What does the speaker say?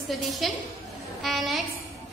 Substitution, and next.